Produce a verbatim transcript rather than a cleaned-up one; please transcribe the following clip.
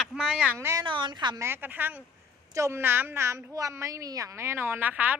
มาอย่างแน่นอนค่ะแม้กระทั่งจมน้ำน้ำท่วมไม่มีอย่างแน่นอนนะคะ